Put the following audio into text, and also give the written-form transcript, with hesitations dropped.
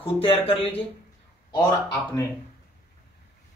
खुद तैयार कर लीजिए और अपने।